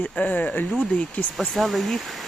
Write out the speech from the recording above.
Люди, які спасали їх.